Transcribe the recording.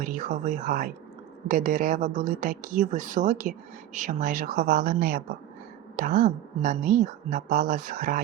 Горіховий гай, де дерева були такі високі, що майже ховали небо. Там на них напала зграя.